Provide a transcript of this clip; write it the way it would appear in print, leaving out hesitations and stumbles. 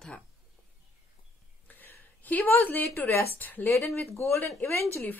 था। He was laid to rest, laden with gold, and eventually